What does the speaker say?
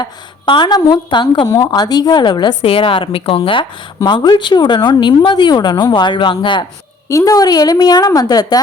பணமும் தங்கமும் அதிக அளவில் சேர ஆரம்பிக்குங்க. மகிழ்ச்சியுடனும் நிம்மதியுடனும் வாழ்வாங்க. இந்த ஒரு எளிமையான மந்திரத்தை